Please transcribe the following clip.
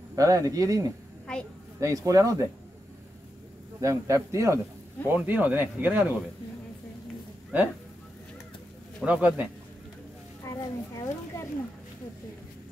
පැලෑන්ද කීයද ඉන්නේ? 6. දැන් ඉස්කෝලේ යනවද දැන්? දැන් ටැබ් තියෙනවද? ෆෝන් තියෙනවද නෑ? ඉගෙන ගන්න කොහොමද? ඈ? මොනවක්වත් නෑ. අර මේ සැවරුම් කරනවා.